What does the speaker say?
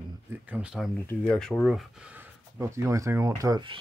It comes time to do the actual roof. About the only thing I won't touch.